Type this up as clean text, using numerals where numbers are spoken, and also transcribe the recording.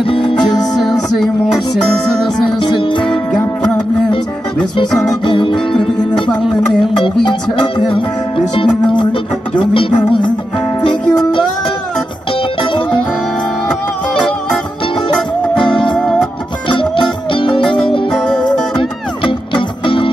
Just same old sinner, got problems, best we solve them. Put a in the bottle and then we'll be them. Best you be knowing, don't be knowing. Think you love.